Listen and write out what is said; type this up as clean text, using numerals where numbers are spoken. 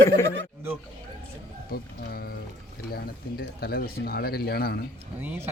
അപ്പോൾ കല്യാണത്തിന്റെ തലേ ദിവസം, നാളെ കല്യാണമാണ്.